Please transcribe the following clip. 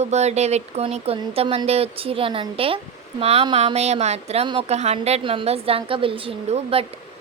Birthday పెట్టుకొని కొంతమంది వచ్చిర్రనంటే మా మామయ్య మాత్రం ఒక 100 మెంబర్స్ దాకా పిలిచిండు. బట్.